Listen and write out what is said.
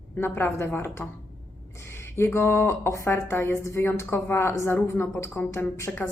Naprawdę warto. Jego oferta jest wyjątkowa zarówno pod kątem przekazywania.